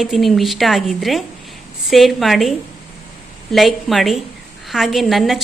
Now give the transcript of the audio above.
ಮಾಹಿತಿ ನಿಮ್ಗೆ ಇಷ್ಟ ಆಗಿದ್ದರೆ ಶೇರ್ ಮಾಡಿ, ಲೈಕ್ ಮಾಡಿ, ಹಾಗೆ ನನ್ನ.